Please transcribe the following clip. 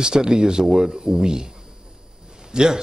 Consistently use the word "we." Yes.